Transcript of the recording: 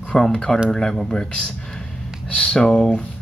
Chrome colored Lego bricks. So.